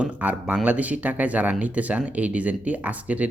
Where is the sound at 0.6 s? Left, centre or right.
Right.